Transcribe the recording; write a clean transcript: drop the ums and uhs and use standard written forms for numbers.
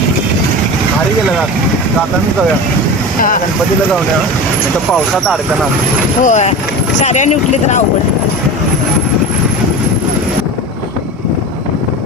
भारी गेलं. जाताना जाऊया. गणपतीला जाऊन या, तर पावसात अडकणार. होय, साऱ्या उठली तर अवघड.